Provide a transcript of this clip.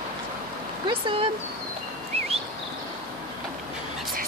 Grissom!